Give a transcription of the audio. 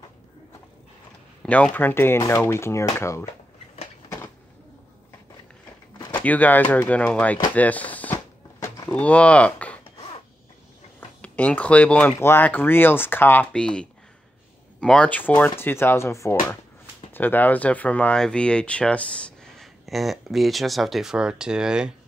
No print date and no week in your code. You guys are gonna like this. Look. Ink label and black reels copy. March 4th, 2004. So that was it for my VHS update for today.